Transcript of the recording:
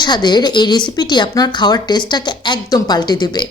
স্বাদের এই রেসিপিটি আপনার খাওয়ার টেস্টটাকে একদম পাল্টে দেবে।